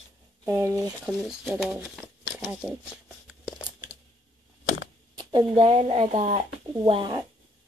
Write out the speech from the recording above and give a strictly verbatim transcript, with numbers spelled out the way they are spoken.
And it comes this little package. And then I got wax.